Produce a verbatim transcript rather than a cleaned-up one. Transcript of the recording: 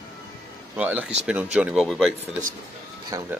Right, a lucky spin on Johnny while we wait for this pounder.